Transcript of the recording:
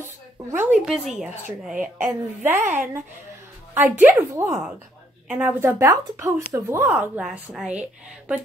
Really busy yesterday, and then I did a vlog, and I was about to post the vlog last night, but